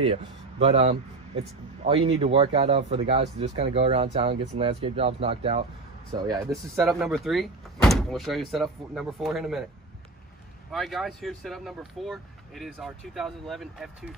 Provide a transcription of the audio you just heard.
But it's all you need to work out of for the guys to just kind of go around town and get some landscape jobs knocked out. So yeah, this is setup number 3, and we'll show you setup number 4 here in a minute. All right, guys, here's setup number 4. It is our 2011 F2.